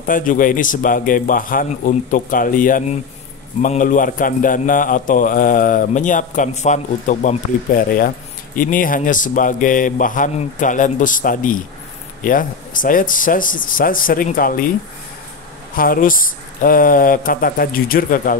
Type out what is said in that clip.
Juga ini sebagai bahan untuk kalian mengeluarkan dana atau menyiapkan fund untuk memprepare ya. Ini hanya sebagai bahan kalian untuk study ya. Saya sering kali harus katakan jujur ke kalian.